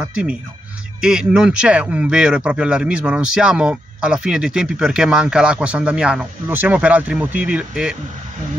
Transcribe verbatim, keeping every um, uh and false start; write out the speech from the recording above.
Attimino. E non c'è un vero e proprio allarmismo, non siamo alla fine dei tempi perché manca l'acqua a San Damiano, lo siamo per altri motivi e